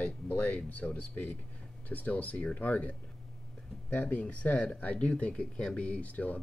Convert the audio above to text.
Blade, so to speak, to still see your target. That being said, I do think it can be still a